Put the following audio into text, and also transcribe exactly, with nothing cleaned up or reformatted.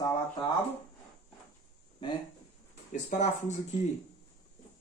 Instala a tábua, né? Esse parafuso aqui.